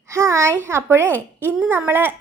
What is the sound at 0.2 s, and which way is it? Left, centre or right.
A woman's voice, right.